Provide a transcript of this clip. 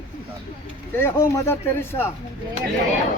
Jai Ho mother Teresa.